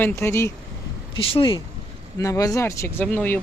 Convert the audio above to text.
Коментарі. Пішли на базарчик за мною.